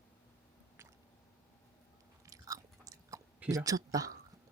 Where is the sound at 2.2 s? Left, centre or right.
Right.